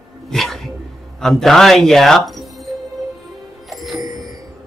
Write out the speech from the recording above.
I'm dying, yeah.